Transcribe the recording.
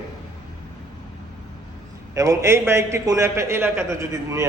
এবং এই বাইকটি কোনো একটা এলাকাতে যদি নিয়ে